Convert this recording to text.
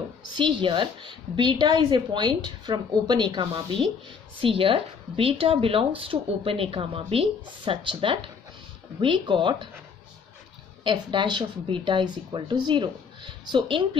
See here, beta is a point from open A comma B. See here, beta belongs to open A comma B such that we got f dash of beta is equal to 0. So in